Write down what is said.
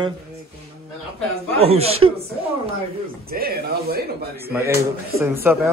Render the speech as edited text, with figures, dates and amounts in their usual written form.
Man, I passed by. Oh, shoot. Like it was dead. I was like, ain't nobody there. Hey, say what's up,